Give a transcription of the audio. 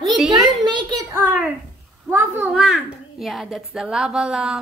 We don't make it our lava lamp. Yeah, that's the lava lamp.